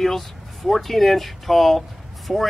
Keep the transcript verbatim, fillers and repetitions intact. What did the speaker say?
Wheels, fourteen inch tall, four